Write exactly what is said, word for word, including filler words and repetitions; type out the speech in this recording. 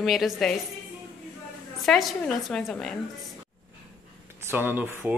Primeiros dez, sete minutos mais ou menos. Só no forno.